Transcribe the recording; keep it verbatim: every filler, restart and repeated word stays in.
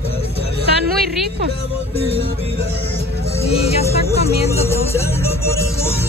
Están muy ricos. Y ya están comiendo todos.